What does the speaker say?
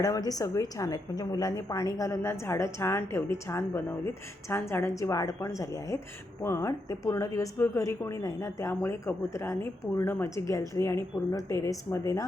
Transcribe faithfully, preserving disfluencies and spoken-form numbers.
झाडं म्हणजे सगळी छान आहेत. म्हणजे मुलांनी पाणी घालून ना झाडं छान ठेवली, छान बनवलीत, छान झाडांची वाढ पण झाली आहेत. पण ते पूर्ण दिवसभर घरी कोणी नाही ना, त्यामुळे कबुतराने पूर्ण माझी गॅलरी आणि पूर्ण टेरेसमध्ये ना.